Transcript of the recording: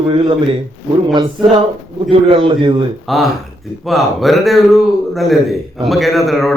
വീടുകൾ തമ്മിൽ ഒരു മത്സര ബുദ്ധിമുട്ടാണല്ലോ ചെയ്തത്. അതിപ്പോ അവരുടെ ഒരു ഇതല്ലേ, നമുക്ക് അതിനകത്ത്.